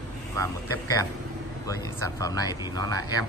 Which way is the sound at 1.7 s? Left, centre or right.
Centre.